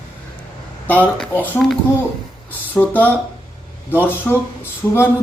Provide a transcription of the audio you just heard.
তার অসংখ্য শ্রোতা, দর্শক।